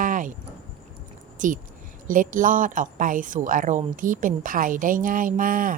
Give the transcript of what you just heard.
จิตเล็ดลอดออกไปสู่อารมณ์ที่เป็นภัยได้ง่ายมาก